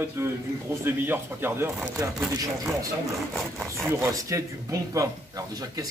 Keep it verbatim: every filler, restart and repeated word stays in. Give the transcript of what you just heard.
D'une grosse demi-heure, trois quarts d'heure, tenter un peu d'échanger ensemble sur ce qu'est du bon pain. Alors déjà, qu'est-ce